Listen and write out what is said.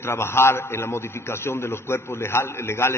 Trabajar en la modificación de los cuerpos legales.